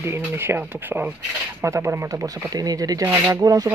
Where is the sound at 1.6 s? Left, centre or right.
Right.